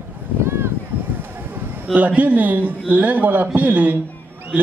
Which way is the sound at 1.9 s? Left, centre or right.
Right.